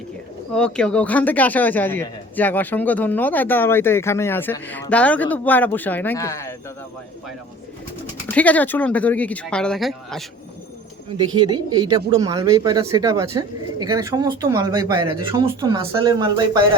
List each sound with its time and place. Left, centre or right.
0.5 s speech: centre
8.3 s speech: centre
11.5 s speech: centre